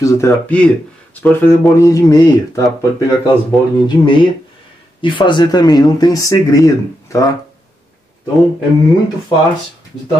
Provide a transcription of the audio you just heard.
Fisioterapia, você pode fazer bolinha de meia, tá? Pode pegar aquelas bolinhas de meia e fazer também, não tem segredo, tá? Então é muito fácil de estar.